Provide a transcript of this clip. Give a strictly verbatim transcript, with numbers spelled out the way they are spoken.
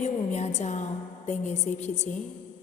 ပြုမှုများကြောင့်သိမ်ငယ်စိတ်ဖြစ်ခြင်း။